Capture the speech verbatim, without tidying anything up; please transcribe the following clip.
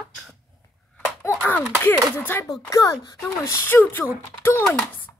Oh, I don't care. It's a type of gun. I'm gonna shoot your toys.